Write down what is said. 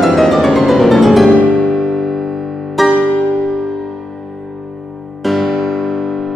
(no speech)